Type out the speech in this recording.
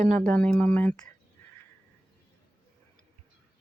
На даний момент.